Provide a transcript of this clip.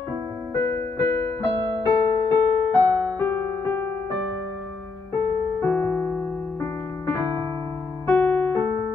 (no speech)